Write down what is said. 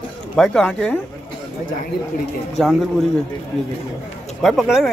भाई कहाँ के हैं? जहांगीरपुरी के। जहांगीरपुरी के। ये देखिए भाई पकड़े हुए।